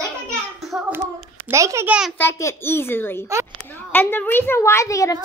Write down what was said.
They can get infected easily. And the reason why they get